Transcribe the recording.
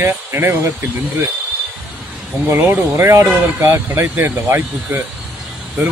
நினைவகத்தில் நின்று உங்களோடு உரையாடுவதற்காக கிடைத்த இந்த வாய்ப்புக்கு.